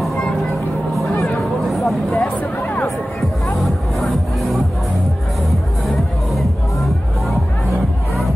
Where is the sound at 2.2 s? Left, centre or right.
Left.